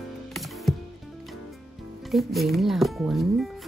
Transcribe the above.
Tiếp đến là cuốn.